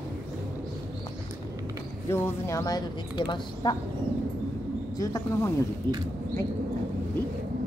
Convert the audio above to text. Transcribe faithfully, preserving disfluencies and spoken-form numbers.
上手に雨宿りできてました。住宅の方に寄りいるの。はい。